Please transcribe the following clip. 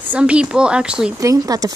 Some people actually think that the